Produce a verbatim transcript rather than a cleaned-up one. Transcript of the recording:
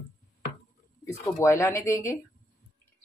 इसको बॉयल आने देंगे।